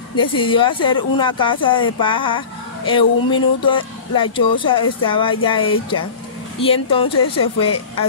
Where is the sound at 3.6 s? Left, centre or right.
Centre.